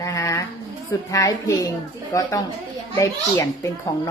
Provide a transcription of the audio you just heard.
นะคะสุดท้ายเพลงก็ต้องได้เปลี่ยนเป็นของ